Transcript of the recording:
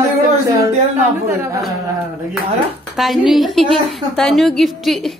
Tanu gift.